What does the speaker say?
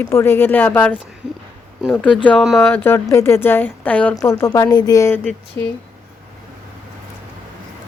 পড়ে গেলে আবার একটু জট বেঁধে যায়, তাই অল্প অল্প পানি দিয়ে দিচ্ছি।